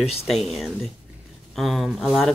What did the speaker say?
Understand. A lot of